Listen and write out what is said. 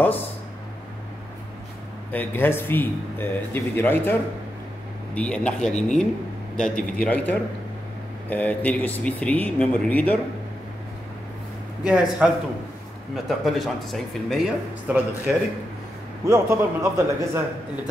Plus. جهاز فيه DVD writer، دي الناحية اليمين ده DVD writer، 2 USB 3، memory reader. جهاز حالته ما تقلش عن 90%، استيراد الخارج، ويعتبر من أفضل الأجهزة اللي.